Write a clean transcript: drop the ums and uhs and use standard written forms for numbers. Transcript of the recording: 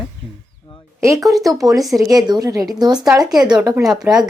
ಈ ಕುರಿತು ಪೊಲೀಸರಿಗೆ ದೂರು ನೀಡಿದ್ದು, ಸ್ಥಳಕ್ಕೆ ದೊಡ್ಡಬಳ್ಳಾಪುರ.